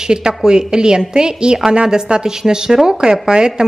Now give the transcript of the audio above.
Такой ленты, и она достаточно широкая, поэтому